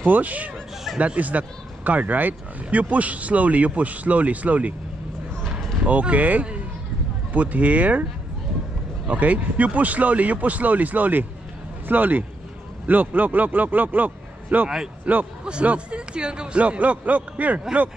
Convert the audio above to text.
Push. That is the card, right? You push slowly, you push slowly, slowly. Okay. Put here. Okay. You push slowly, you push slowly, slowly. Slowly. Look, look, look, look, look, look. Look, look, look. Look, look, look. Here, look.